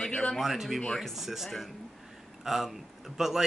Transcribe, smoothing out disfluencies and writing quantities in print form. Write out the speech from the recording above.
Maybe I want it to be more consistent. But like.